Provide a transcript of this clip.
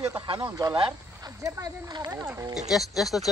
यो त खानुहुन्छ होला यार। जे पाइँदैन। यस्तो।